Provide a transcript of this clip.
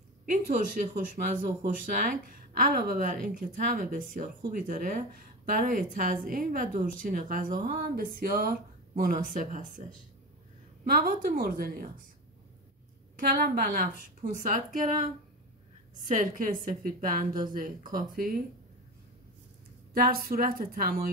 این ترشی خوشمزه و خوشرنگ علاوه بر اینکه طعم بسیار خوبی داره، برای تزیین و دورچین غذاها هم بسیار مناسب هستش. مواد مورد نیاز: کلم بنفش 500 گرم، سرکه سفید به اندازه کافی، در صورت تمایل.